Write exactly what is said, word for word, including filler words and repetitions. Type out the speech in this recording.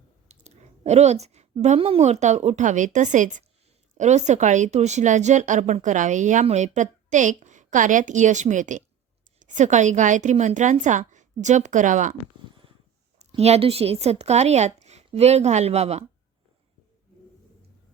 रोज ब्रह्ममुहूर्तावर उठावे, तसेच रोज सकाळी तुळशीला जल अर्पण करावे. यामुळे प्रत्येक कार्यात यश मिळते. सकाळी गायत्री मंत्रांचा जप करावा. या दिवशी सत्कार्यात वेळ घालवावा.